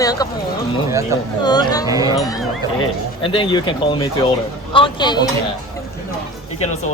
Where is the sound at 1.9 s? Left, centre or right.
Centre.